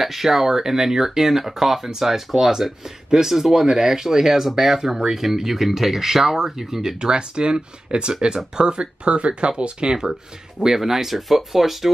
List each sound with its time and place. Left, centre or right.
0.0 s speech: centre
6.7 s speech: centre; by 9.9 s right
10.6 s speech: centre